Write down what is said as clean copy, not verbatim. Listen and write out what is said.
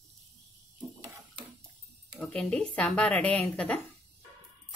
Okay అండి, sambar ready అయింది కదా.